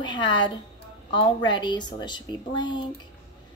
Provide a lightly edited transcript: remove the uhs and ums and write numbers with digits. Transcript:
Had already, so this should be blank.